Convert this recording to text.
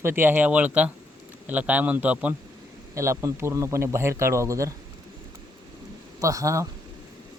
वनस्पती आहे वळका, याला काय म्हणतो आपण, याला आपण पूर्णपणे बाहेर काढू अगोदर. पहा.